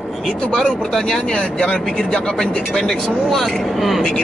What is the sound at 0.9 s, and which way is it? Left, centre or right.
A man's voice, centre.